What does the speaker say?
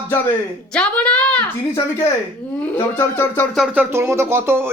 যাবে। যাব না। চিনিস আমি কে? চল চল চল চল চল চল, তোর মতো কত।